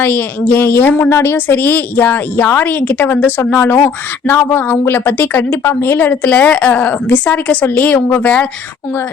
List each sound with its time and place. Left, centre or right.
0.0 s a woman's voice: left
1.5 s speech: left
5.6 s a woman's voice: left
6.0 s speech: left